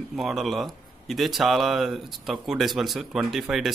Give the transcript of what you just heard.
మోడల్లో ఇదే చాలా తక్కువ డెసిబల్స్, 25.